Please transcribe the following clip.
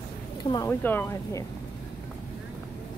Come on, we go right here.